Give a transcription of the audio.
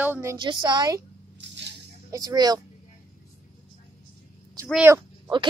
Ninja Sai. It's real. It's real. Okay.